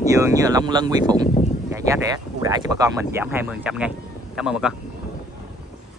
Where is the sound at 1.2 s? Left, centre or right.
Centre.